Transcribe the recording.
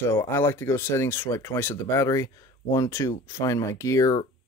So I like to go settings, swipe twice at the battery, 1, 2, find my gear.